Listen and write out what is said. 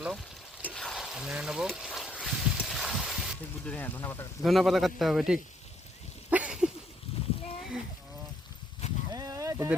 নেড়ে নেবো। ঠিক বুদ্ধি, হ্যাঁ, ধনে পাতা। ধনে পাতা কাটতে হবে ঠিক। ওদের।